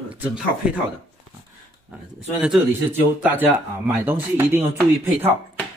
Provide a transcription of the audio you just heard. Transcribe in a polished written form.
整套配套的啊。所以呢，这里是教大家啊，买东西一定要注意配套。